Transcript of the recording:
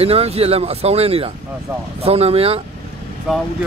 အိမ်နံပါတ်မရှိတဲ့လမ်းမှာအဆောင်နဲ့နေတာ။အဆောင်နာမည်က ဆောင်ဦး။